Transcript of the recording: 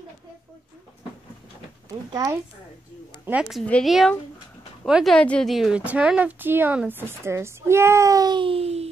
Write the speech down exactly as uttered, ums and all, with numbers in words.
Guys, next video, we're gonna do the return of Giana Sisters. Yay!